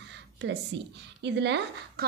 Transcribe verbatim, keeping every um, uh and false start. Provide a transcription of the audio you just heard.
Plus c. இதில்.